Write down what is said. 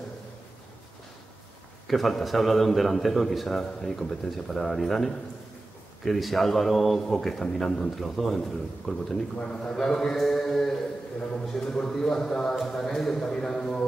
¿Qué falta? Se habla de un delantero, quizás hay competencia para Aridane. ¿Qué dice Álvaro o qué están mirando entre los dos, entre el cuerpo técnico? Bueno, está claro que la comisión deportiva está en ello, está mirando.